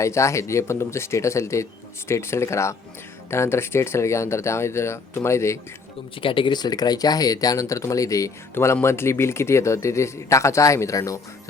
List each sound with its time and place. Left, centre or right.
0.0 s speech: left
6.5 s speech: left
8.5 s speech: left